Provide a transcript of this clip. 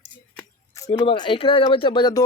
पिलू बघा इकडे. बच्चा बच्चा दो.